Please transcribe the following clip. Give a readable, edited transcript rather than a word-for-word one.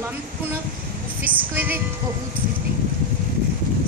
Landbúnað og fiskveiði og útflutning.